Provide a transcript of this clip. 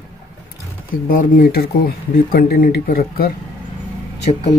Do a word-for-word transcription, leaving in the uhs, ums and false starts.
एक बार मीटर को भी कंटिन्यूटी पर रखकर चेक कर।